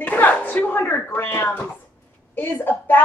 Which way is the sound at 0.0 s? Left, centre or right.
Left.